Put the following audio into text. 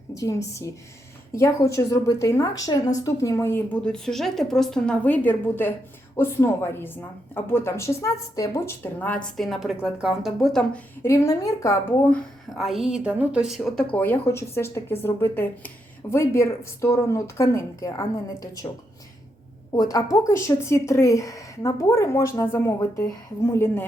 DMC. Я хочу зробити інакше. Наступні мої будуть сюжети, просто на вибір буде основа різна. Або там 16, або 14, наприклад, count, або там рівномірка, або Аїда. Ну, тобто, отакого. Я хочу все ж таки зробити вибір в сторону тканинки, а не ниточок. От, а поки що ці три набори можна замовити в Муліне.